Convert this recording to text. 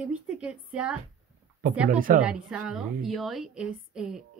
Viste que se ha popularizado y hoy es